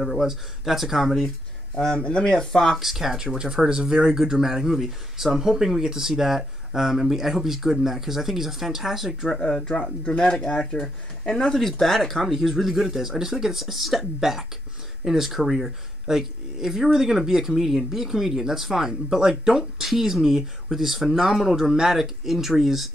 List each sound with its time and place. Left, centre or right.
0.0 s speech: centre
1.8 s speech: left
2.3 s speech: centre
2.8 s speech: centre
9.3 s speech: centre
10.0 s speech: left; by 22.8 s centre